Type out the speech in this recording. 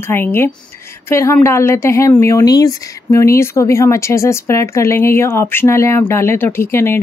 खाएंगे। फिर हम डाल लेते हैं मेयोनीज़। मेयोनीज़ को भी हम अच्छे से स्प्रेड कर लेंगे। ये ऑप्शनल है, आप डालें तो ठीक है, नहीं।